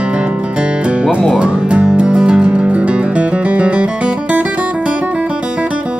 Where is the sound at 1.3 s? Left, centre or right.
Right.